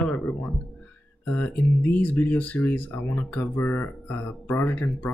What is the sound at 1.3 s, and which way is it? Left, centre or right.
Speech, left.